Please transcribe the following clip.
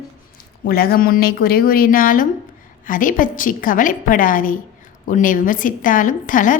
உலகம் உன்னை குறை கூறினாலும் அதை பற்றி கவலைப்படாதே. உன்னை விமர்சித்தாலும் தளர.